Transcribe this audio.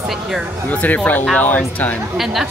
Sit here. We will sit here for a long time. And that's